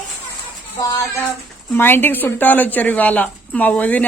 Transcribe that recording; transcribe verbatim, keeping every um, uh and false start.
బాదం. మా ఇంటికి చుట్టాలు వచ్చారు ఇవాళ, మా వదిన.